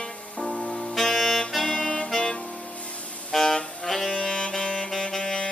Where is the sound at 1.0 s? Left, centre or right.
Centre.